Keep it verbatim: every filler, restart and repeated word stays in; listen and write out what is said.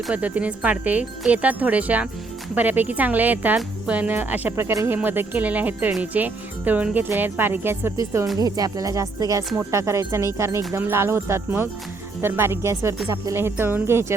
पद्धतीनेच पाडते. येतात थोड्याशा, बऱ्यापैकी चांगल्या येतात, पण अशा प्रकारे हे मोदक केलेले आहेत तळणीचे, तळून घेतलेले आहेत. बारीक गॅसवरतीच तळून घ्यायचे आपल्याला, जास्त गॅस मोठा करायचा नाही, कारण एकदम लाल होतात मग. तर बारीक गॅसवरतीच आपल्याला हे तळून घ्यायचे.